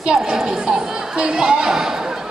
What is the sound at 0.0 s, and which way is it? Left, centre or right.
Speech, centre.